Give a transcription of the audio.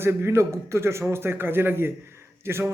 বিভিন্ন গুপ্তচর সংস্থায় কাজে লাগিয়ে যে সমস্ত।